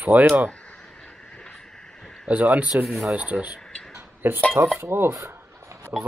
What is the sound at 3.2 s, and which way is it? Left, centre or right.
Speech, right.